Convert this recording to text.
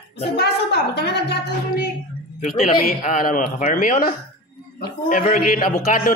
Sa baso ba? Butangan naggatas ko ni. Perti lami na mga ka-farmi na. Evergreen avocado.